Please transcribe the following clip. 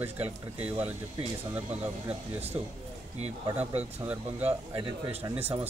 కలెక్టర్కి ఇవ్వాలని చెప్పి ఈ సందర్భంగా విజ్ఞప్తి చేస్తూ, ఈ పట్టణ ప్రగతి సందర్భంగా ఐడెంటిఫికేషన్ అన్ని సమస్యలు.